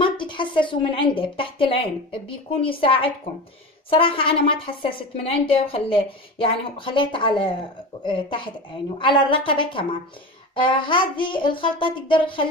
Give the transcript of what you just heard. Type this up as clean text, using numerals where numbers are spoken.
ما بتتحسسوا من عنده تحت العين، بيكون يساعدكم. صراحة أنا ما تحسست من عنده، يعني خليته على تحت عيني وعلى الرقبة كمان. هذه الخلطة تقدر.